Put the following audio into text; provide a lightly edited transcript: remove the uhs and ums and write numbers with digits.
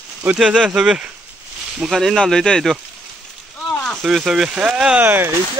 Uthi ase, sabi. Moikhan ena loi de etu. Sabi, sabi. Hey,